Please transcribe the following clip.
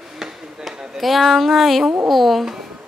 Kaya nga eh, oo.